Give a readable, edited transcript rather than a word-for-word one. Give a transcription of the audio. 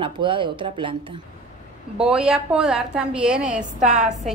La poda de otra planta. Voy a podar también esta.